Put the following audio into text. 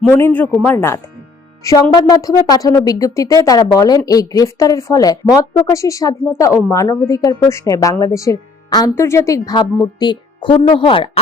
মনীন্দ্র কুমার নাথ। সংবাদ মাধ্যমে পাঠানো বিজ্ঞপ্তিতে তারা বলেন, এই গ্রেফতারের ফলে মত প্রকাশের স্বাধীনতা ও মানবাধিকার প্রশ্নে বাংলাদেশের আন্তর্জাতিক ভাবমূর্তি ক্ষুণ্ণ হওয়ার